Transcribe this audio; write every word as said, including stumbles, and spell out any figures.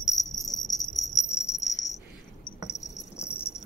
(no speech)